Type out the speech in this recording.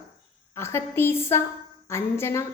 Agatheesa Anjana.